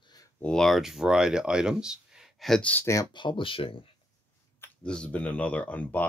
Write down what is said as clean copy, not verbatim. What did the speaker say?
Large variety of items. Headstamp Publishing. This has been another unboxing.